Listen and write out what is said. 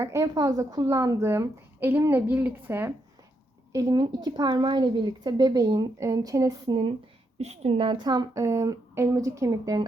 En fazla kullandığım elimle birlikte, elimin iki parmağıyla birlikte bebeğin çenesinin üstünden tam elmacık kemiklerinin